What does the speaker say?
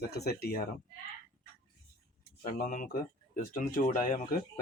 ഇതൊക്കെ സെറ്റ് ചെയ്യാറും. വെള്ളം നമുക്ക് ജസ്റ്റ് ഒന്ന് ചൂടായി നമുക്ക്.